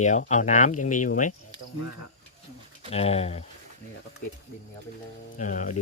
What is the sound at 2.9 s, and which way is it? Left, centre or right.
Speech, centre.